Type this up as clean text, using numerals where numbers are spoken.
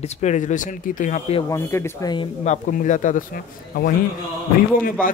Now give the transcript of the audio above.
Display resolution की तो यहाँ पे 1K display आपको मिल जाता है दोस्तों। और वहीं वीवो में बात।